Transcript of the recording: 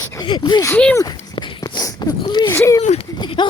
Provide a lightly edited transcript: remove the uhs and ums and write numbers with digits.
Бежим! Бежим!